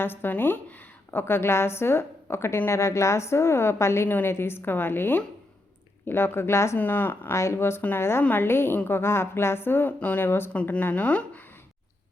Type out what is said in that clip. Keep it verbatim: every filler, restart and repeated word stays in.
గ్లాస్తోని ఒక గ్లాసు, ఒకటిన్నర గ్లాసు పల్లి నూనె తీసుకోవాలి. ఇలా ఒక గ్లాసు ఆయిల్ పోసుకున్నా కదా, మళ్ళీ ఇంకొక హాఫ్ గ్లాసు నూనె పోసుకుంటున్నాను.